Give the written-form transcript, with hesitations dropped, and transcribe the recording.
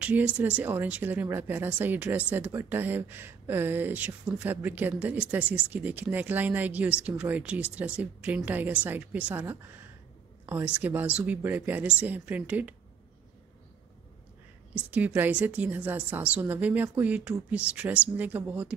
इस तरह से ऑरेंज कलर में बड़ा प्यारा सा ये ड्रेस है, दुपट्टा है शिफॉन फैब्रिक के अंदर। इस तरह से इसकी देखिए नेक लाइन आएगी और इसकी एम्ब्रॉयडरी इस तरह से प्रिंट आएगा साइड पे सारा, और इसके बाजू भी बड़े प्यारे से हैं प्रिंटेड। इसकी भी प्राइस है 3790 में आपको ये to piece dress मिलेगा, बहुत ही।